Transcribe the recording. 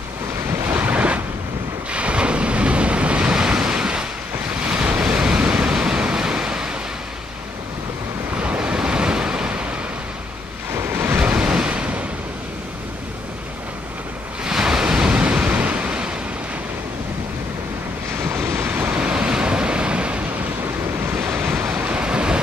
(no speech)